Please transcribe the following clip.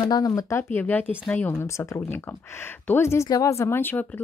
На данном этапе являетесь наемным сотрудником, то здесь для вас заманчивое предложение.